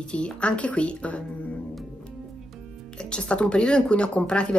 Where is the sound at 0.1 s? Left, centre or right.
Left.